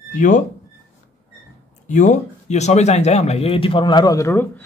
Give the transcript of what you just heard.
यो यो यो सबै चाहिन्छ है हामीलाई, यो यति फर्मुलाहरू हजुरहरू।